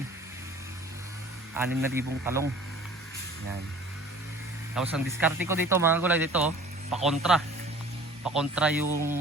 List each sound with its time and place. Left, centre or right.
1.5 s speech: centre
4.7 s speech: centre